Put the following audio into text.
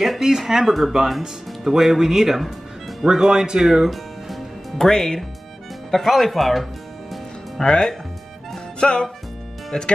Get these hamburger buns the way we need them. We're going to grate the cauliflower. All right, so let's get